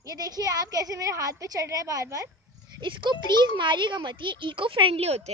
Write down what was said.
ये देखिए आप कैसे मेरे हाथ पे चढ़ रहा है बार बार। इसको प्लीज़ मारिएगा मत, ये इको फ्रेंडली होते हैं।